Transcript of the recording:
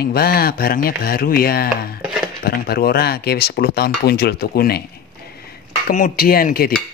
Wah, barangnya baru ya. Barang baru ora, ke 10 tahun punjul tukune. Kemudian ke.